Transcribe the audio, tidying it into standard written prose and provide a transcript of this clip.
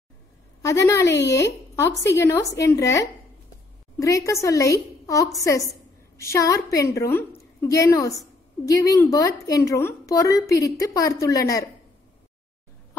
அதனாலேயே ஆக்சிகனோஸ் என்ற கிரேக்க சொல்லை ஆக்சஸ் ஷார்ப் என்றும் கெனோஸ் கிவிங் பர்த் என்றும் பொருள் பிரித்து பார்த்துள்ளனர்.